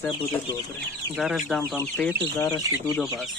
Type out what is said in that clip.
Все буде добре. Зараз дам вам пити, зараз іду до вас.